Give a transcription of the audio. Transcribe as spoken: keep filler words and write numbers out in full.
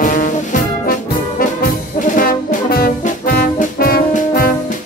(no speech)